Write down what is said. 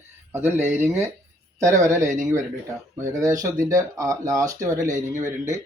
അതും ലൈനിങ് തര വരെ ലൈനിങ് വരുന്നുണ്ട് കേട്ടോ. ഏകദേശം ഇതിന്റെ ലാസ്റ്റ് വരെ ലൈനിങ് വരുന്നുണ്ട്.